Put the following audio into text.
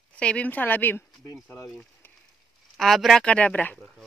Say bim salabim. Bim salabim. Abracadabra.